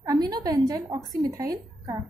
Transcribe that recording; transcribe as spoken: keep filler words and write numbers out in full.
Amino benzyl ऑक्सीमिथाइल का।